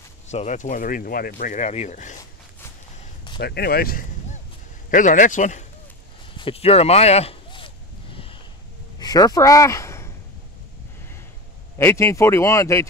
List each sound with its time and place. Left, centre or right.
0.3 s speech: left
3.3 s speech: left
6.3 s a sound: left
9.0 s speech: centre
11.8 s speech: centre